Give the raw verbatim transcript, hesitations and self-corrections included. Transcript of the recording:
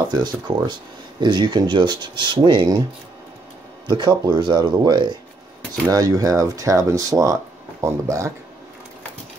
This, of course, is you can just swing the couplers out of the way. So now you have tab and slot on the back.